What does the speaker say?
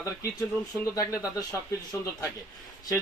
তাদের kitchen room সুন্দর থাকলে তাদের সবকিছু সুন্দর থাকে। সে।